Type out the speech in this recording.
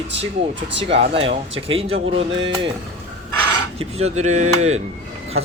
치고 좋지가 않아요. 제 개인적으로는 디퓨저들은.